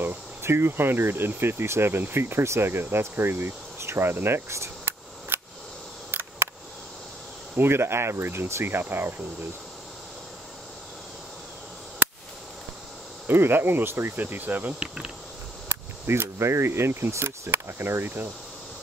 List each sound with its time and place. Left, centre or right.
0.0 s speech: right
5.3 s a sound: right
7.5 s speech: right
13.3 s speech: right
14.2 s cricket: right
16.1 s speech: right